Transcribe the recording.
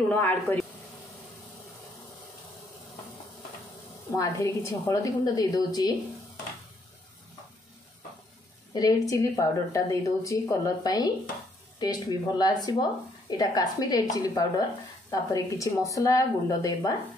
ଲୁଣ ଆଡ଼୍ କରି ମୁଁ ଆଧିରେ କିଛି ହଳଦୀ ଗୁଣ୍ଡ ଦେଇଦେଉଛି, ରେଡ୍ ଚିଲି ପାଉଡ଼ରଟା ଦେଇଦେଉଛି କଲର୍ ପାଇଁ, ଟେଷ୍ଟ ବି ଭଲ ଆସିବ। ଏଇଟା କାଶ୍ମୀର red chilli powder. ତାପରେ କିଛି ମସଲା ଗୁଣ୍ଡ ଦେବା।